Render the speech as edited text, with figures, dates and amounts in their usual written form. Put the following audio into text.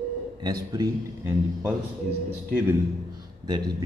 Aspirate and the pulse is stable, that is.